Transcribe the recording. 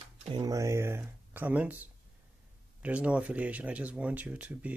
In my comments. There's no affiliation. I just want you to be